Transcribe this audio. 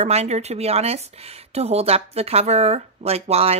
Minder, to be honest, to hold up the cover like while I